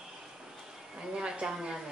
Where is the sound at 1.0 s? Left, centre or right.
Centre.